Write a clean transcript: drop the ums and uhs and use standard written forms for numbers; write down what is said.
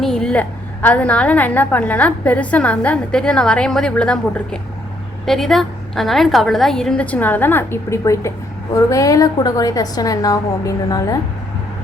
இல்லை. அதனால நான் என்ன பண்ணலன்னா பெருசாக நான் வந்து அந்த தெரியுதா, நான் வரையும் போது இவ்வளோ தான் போட்டிருக்கேன், தெரியுதா? அதனால் எனக்கு அவ்வளோதான் இருந்துச்சுனால தான் நான் இப்படி போயிட்டேன். ஒருவேளை கூட குறைய தச்சிட்டேன்னா என்ன ஆகும் அப்படின்றனால.